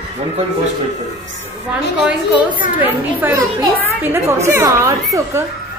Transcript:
One coin cost 25. One coin cost 25 rupees. പിന്നെ കുറച്ച് cards ഒക്കെ.